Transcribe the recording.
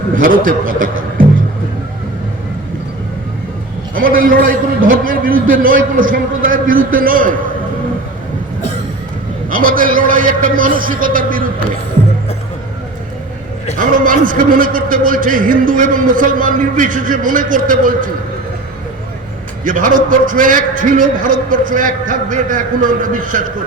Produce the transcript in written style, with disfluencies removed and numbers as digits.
ভারতের পতাকা। আমাদের লড়াই কোনো ধর্মের বিরুদ্ধে নয়, কোনো সম্প্রদায়ের বিরুদ্ধে নয়। আমাদের লড়াই একটা মানসিকতার বিরুদ্ধে। আমরা মানুষকে মনে করতে বলছি, হিন্দু এবং মুসলমান নির্বিশেষে মনে করতে বলছি যে ভারতবর্ষ এক ছিল, ভারতবর্ষ এক থাকবে, এটা এখনো আমরা বিশ্বাস করি।